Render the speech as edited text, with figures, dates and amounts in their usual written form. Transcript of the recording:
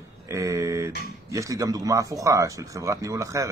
יש לי גם דוגמה הפוכה של חברת ניהול אחרת.